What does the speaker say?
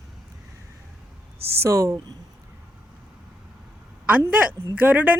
So அந்த கருடன்.